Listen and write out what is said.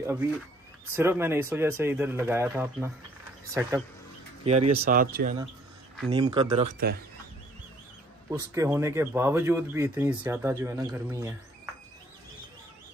अभी सिर्फ मैंने इस वजह से इधर लगाया था अपना सेटअप यार, ये साथ जो है ना नीम का दरख्त है, उसके होने के बावजूद भी इतनी ज़्यादा जो है ना गर्मी है।